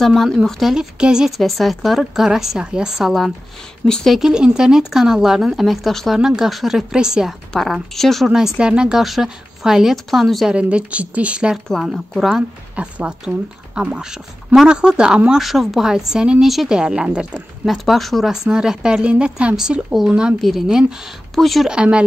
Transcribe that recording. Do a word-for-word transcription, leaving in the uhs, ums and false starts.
Zaman müxtəlif qəzet və saytları qara siyahıya salan, müstəqil internet kanallarının əməkdaşlarına qarşı repressiya aparan, küçə jurnalistlərinə qarşı fəaliyyət planı üzərində ciddi işlər planı quran Əflatun Amaşov. Maraqlıdır, Amaşov bu hadisəni necə dəyərləndirdi? Mətbuat Şurasının rəhbərliyində təmsil olunan birinin bu cür əməl